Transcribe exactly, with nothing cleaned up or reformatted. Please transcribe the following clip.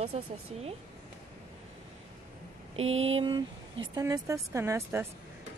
Cosas así. Y están estas canastas.